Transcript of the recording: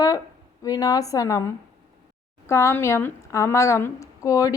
விநாசனம் காம்யம் அமரம் கோடி.